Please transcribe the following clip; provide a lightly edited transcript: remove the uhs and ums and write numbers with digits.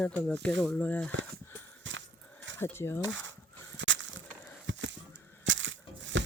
또 몇 개를 올려야 하지요.